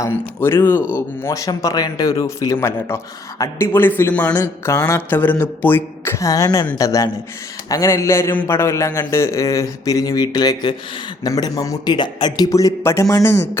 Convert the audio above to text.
ഒരു മോശം പറയേണ്ട ഒരു ഫിലിമല്ല കേട്ടോ, അടിപൊളി ഫിലിമാണ്. കാണാത്തവരൊന്ന് പോയി കാണേണ്ടതാണ്. അങ്ങനെ എല്ലാവരും പടമെല്ലാം കണ്ട് പിരിഞ്ഞ് വീട്ടിലേക്ക്. നമ്മുടെ മമ്മൂട്ടിയുടെ അടിപൊളി പടമാണ്.